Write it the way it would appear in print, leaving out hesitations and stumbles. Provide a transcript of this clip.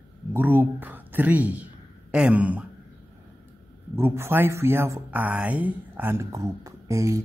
Group 3, M. Group 5, we have I, and group 8,